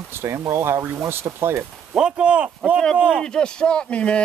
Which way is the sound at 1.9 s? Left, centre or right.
Centre.